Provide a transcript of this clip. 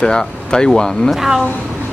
A Taiwan. Ciao.